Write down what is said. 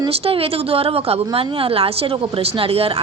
Insta వేదిక ద్వారా ఒక అభిమాని లాస్యని ఒక ప్రశ్న అడిగారు.